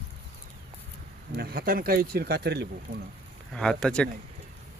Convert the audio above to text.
आणि हातानं काही चिन कातरले भाऊ पुन्हा. हाताच्या. नाही.